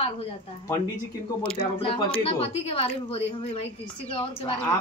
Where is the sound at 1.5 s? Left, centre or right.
Left.